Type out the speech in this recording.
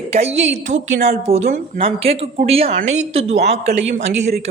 கையை தூக்கினால் போதும், நாம் கேட்கக்கூடிய அனைத்து துஆக்களையும் அங்கீகரிக்க.